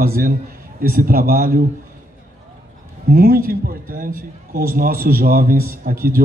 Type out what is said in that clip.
Fazendo esse trabalho muito importante com os nossos jovens aqui de